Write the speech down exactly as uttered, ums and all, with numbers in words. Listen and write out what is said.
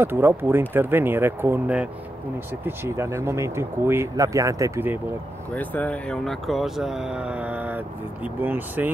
Oppure intervenire con un insetticida nel momento in cui la pianta è più debole. Questa è una cosa di, di buon senso.